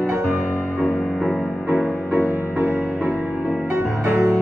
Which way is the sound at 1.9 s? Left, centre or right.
Left.